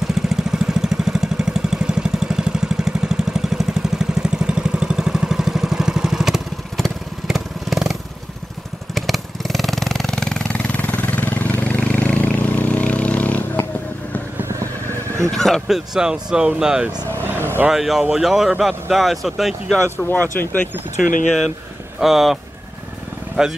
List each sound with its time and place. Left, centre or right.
0.1 s vehicle: centre
15.3 s a sound: centre
15.6 s speech: centre
17.4 s vehicle: right
17.6 s speech: centre
20.0 s speech: left
22.0 s speech: centre